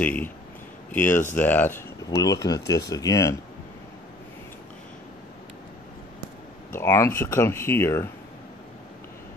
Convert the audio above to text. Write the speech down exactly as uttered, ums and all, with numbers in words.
See is that if we're looking at this again, the arm should come here.